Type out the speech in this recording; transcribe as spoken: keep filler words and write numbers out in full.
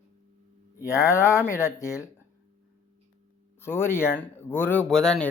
ஏழாம் இடத்தில் சூரியன், குரு, புதன்.